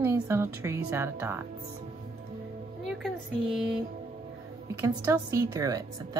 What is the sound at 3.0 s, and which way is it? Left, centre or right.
Speech, centre.